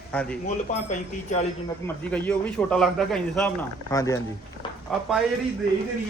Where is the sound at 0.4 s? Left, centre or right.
Left.